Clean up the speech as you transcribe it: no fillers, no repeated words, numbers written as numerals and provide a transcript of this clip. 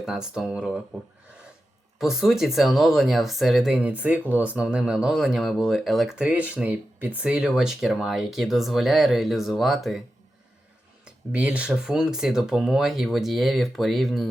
Року. По суті, це оновлення в середині циклу. Основними оновленнями були електричний підсилювач керма, який дозволяє реалізувати більше функцій допомоги водієві в порівнянні.